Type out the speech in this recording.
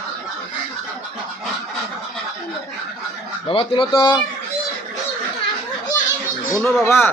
বাবা তুলো তো। গুনো বাবা।